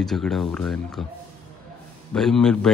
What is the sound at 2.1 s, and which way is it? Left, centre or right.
Speech, centre.